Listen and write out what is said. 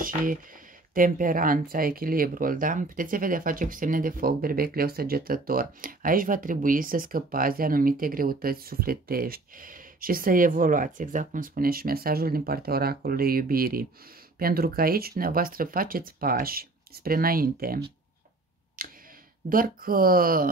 Și temperanța, echilibrul, da? Puteți vedea face cu semne de foc, berbec, leu, săgetător. Aici va trebui să scăpați de anumite greutăți sufletești și să evoluați, exact cum spune și mesajul din partea oracolului iubirii. Pentru că aici dumneavoastră faceți pași spre înainte, doar că